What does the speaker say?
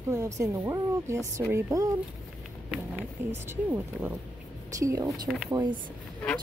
Gloves in the world. Yes, sirree, bub. I like these too with a little teal turquoise.